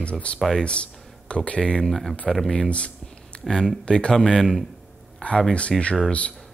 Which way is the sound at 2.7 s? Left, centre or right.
Left.